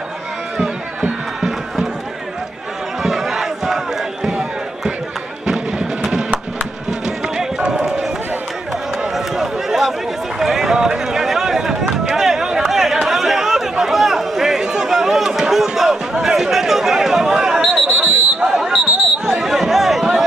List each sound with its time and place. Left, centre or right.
3.0 s crowd: centre
4.3 s a sound: centre
5.5 s music: centre
6.9 s run: centre
9.1 s a sound: centre
10.4 s run: centre
12.2 s chatter: centre